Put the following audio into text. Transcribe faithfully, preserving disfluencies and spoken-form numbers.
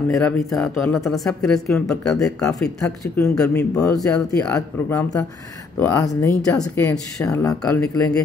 मेरा भी था। तो अल्लाह ताला सबके रिज़्क़ में बरकत दे। काफ़ी थक चुकी हूँ, गर्मी बहुत ज़्यादा थी। आज प्रोग्राम था तो आज नहीं जा सके, इंशाअल्लाह कल निकलेंगे।